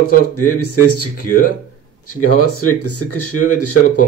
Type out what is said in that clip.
Tor diye bir ses çıkıyor. Çünkü hava sürekli sıkışıyor ve dışarı.